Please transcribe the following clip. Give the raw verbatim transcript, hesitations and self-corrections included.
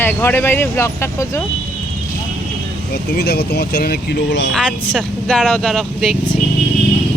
হ্যাঁ, ঘরে বাইরে ব্লগটা খোঁজো। এবার তুমি দেখো তোমার চ্যানেলে কি লোগো। আচ্ছা, দাঁড়াও দাঁড়াও, দেখছি।